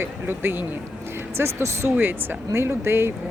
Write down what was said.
Людині. Це стосується не людей.